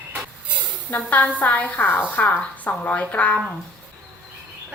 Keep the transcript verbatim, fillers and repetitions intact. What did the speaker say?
น้ำตาลทรายขาวค่ะ สองร้อย กรัม